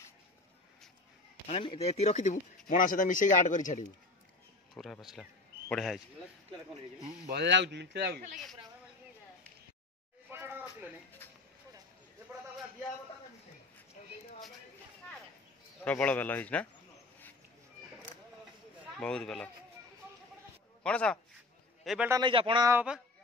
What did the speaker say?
ମାନେ ଏତିକି ରଖିଥିବୁ, ପଣା ସହିତ ମିଶେଇକି ଆଡ଼୍ କରି ଛାଡ଼ିବୁ। ପୁରା ପାଚିଲା, ବଢ଼ିଆ ହେଇଛି। ଭଲ ଲାଗୁଛି, ମିଠା ଲାଗୁଛି। ପ୍ରବଳ ବେଲ ହେଇଛି ନା, ବହୁତ ବେଲ। କ'ଣ ସା ଏଇ ବେଲଟା ନେଇଯା, ପଣା ହବ ପା।